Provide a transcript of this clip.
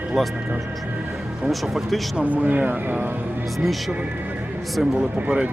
Власне кажучи. Тому що фактично ми знищили символи попередньої.